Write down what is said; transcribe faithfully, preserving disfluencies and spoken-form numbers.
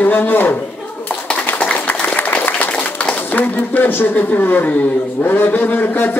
Іванов. Судді першої категорії Володимир Каценко.